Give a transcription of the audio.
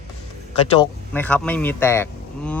กระจกนะครับไม่มีแตก